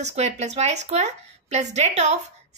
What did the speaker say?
Square plus y square plus det of.